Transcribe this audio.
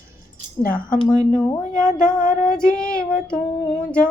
નામનો આધાર જીવ તું.